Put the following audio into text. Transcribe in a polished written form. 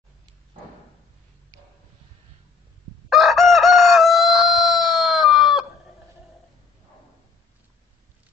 (no speech)